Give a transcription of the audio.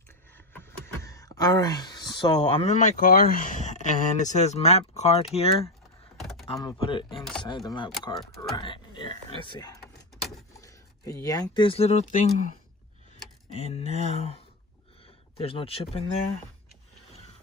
Alright, so I'm in my car and it says map card here. I'm gonna put it inside the map card right here. Let's see. Yank this little thing, and now there's no chip in there.